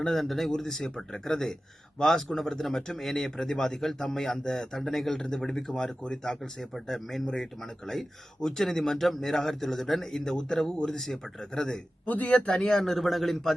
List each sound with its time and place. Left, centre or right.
0.1 s a man's voice: centre
12.0 s speech: left
12.4 s speech: left
12.7 s speech: centre